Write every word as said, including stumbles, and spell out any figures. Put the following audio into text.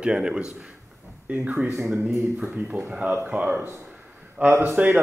Again, it was increasing the need for people to have cars. Uh, the state